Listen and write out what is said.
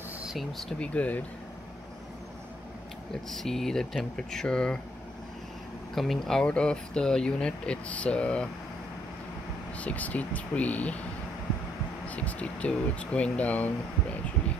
Seems to be good. Let's see the temperature coming out of the unit. It's 63, 62. It's going down gradually.